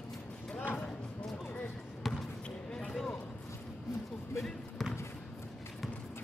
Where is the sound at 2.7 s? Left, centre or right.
Centre.